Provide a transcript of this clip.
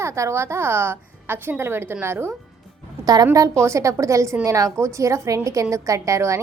ఆ తర్వాత అక్షింతలు పెడుతున్నారు. తలంబ్రాలు పోసేటప్పుడు తెలిసింది నాకు చీర ఫ్రంట్కి ఎందుకు కట్టారు అని.